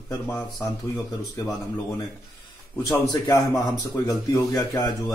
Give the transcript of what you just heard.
फिर माँ शांत हुई और फिर उसके बाद हम लोगों ने पूछा उनसे, क्या है माँ, हमसे कोई गलती हो गया क्या, जो